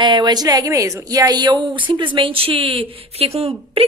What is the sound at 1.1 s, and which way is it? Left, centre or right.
Speech, right.